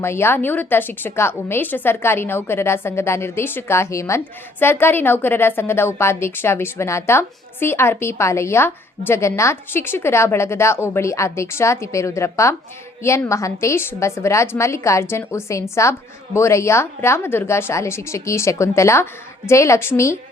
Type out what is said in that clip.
ನಿವೃತ್ತ ಶಿಕ್ಷಕ ಉಮೇಶ್, ಸರ್ಕಾರಿ ನೌಕರರ ಸಂಘದ ನಿರ್ದೇಶಕ ಹೇಮಂತ್, ಸರ್ಕಾರಿ ನೌಕರರ ಸಂಘದ ಉಪಾಧ್ಯಕ್ಷ ವಿಶ್ವನಾಥ, ಸಿಆರ್ಪಿ ಪಾಲಯ್ಯ, ಜಗನ್ನಾಥ್, ಶಿಕ್ಷಕರ ಬಳಗದ ಹೋಬಳಿ ಅಧ್ಯಕ್ಷ ತಿಪ್ಪೇರುದ್ರಪ್ಪ, ಎನ್ ಮಹಂತೇಶ್, ಬಸವರಾಜ್, ಮಲ್ಲಿಕಾರ್ಜುನ್, ಹುಸೇನ್ ಸಾಬ್, ಬೋರಯ್ಯ, ರಾಮದುರ್ಗ ಶಾಲೆ ಶಿಕ್ಷಕಿ ಶಕುಂತಲಾ, ಜಯಲಕ್ಷ್ಮಿ.